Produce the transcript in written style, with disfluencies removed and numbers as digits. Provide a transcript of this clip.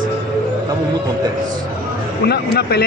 Estamos muy contentos. Una pelea.